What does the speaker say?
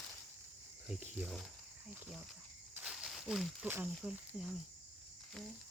ไข่เขียว ไข่เขียวจ้ะ อุ่นตัวอันนี้เพิ่นยังนี่ โอ้